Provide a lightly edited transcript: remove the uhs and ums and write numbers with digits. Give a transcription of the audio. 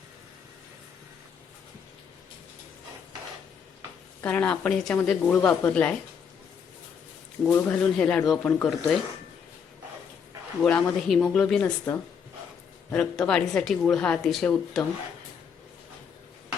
कारण आपण ह्याच्यामध्ये गूळ वापरला आहे. गूळ घालून हे लाडू आपण करतोय. गुळामध्ये हिमोग्लोबिन असतं. रक्तवाढीसाठी गूळ हा अतिशय उत्तम.